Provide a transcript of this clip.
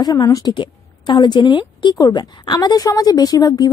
মানুষটিকে। তাহলে জেনে নিন কি করবেন। আমাদের সমাজে বেশিরভাগ।